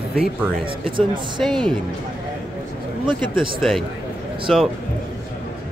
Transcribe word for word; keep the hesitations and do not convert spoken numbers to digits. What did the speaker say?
Vapor is. It's insane. Look at this thing. So.